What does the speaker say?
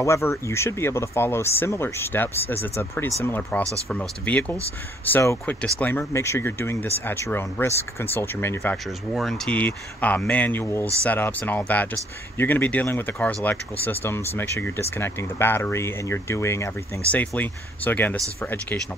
However, you should be able to follow similar steps as it's a pretty similar process for most vehicles. So quick disclaimer, make sure you're doing this at your own risk. Consult your manufacturer's warranty, manuals, setups, and all that. Just you're going to be dealing with the car's electrical system, so make sure you're disconnecting the battery and you're doing everything safely. So again, this is for educational